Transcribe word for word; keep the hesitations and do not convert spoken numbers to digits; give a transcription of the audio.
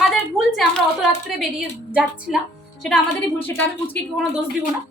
আমাদের ভুল যে আমরা অত রাত্রে বেরিয়ে যাচ্ছিলাম, সেটা আমাদেরই ভুল, সেটা আমি পুচকে কোনো দোষ দিব না।